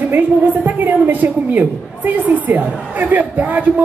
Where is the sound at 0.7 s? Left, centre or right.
Right.